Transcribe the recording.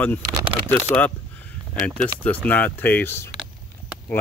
One of this up, and this does not taste.